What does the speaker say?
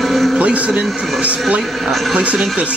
Place it into the